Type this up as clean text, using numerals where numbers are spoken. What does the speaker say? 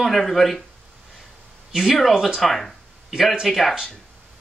Going, everybody? You hear it all the time. You got to take action.